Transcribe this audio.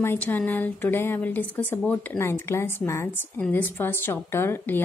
My channel. Today I will discuss about 9th class maths. In this first chapter, real